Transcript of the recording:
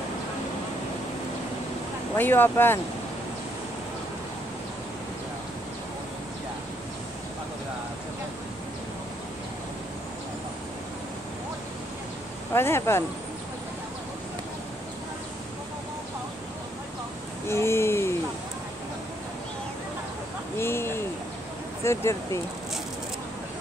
Why you open? What happened? Eee. Eee. So dirty.